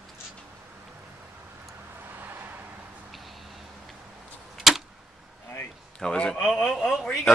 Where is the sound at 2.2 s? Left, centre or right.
Right.